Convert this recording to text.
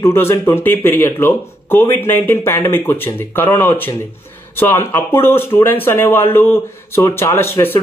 2020 పీరియడ్లో COVID-19 pandemic వచ్చింది, corona వచ్చింది. సో అప్పుడు స్టూడెంట్స్ అనేవాళ్ళు సో చాలా స్ట్రెస్డ్.